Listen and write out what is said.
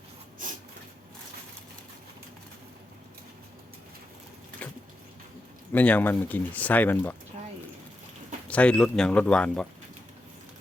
แม่นหยังมันเมื่อกี้นี่ไส้มันบ่ ใช่ ไส้รสหยังรสหวานบ่